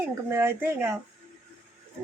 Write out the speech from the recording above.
ఇంక మేమైతే ఇంకా.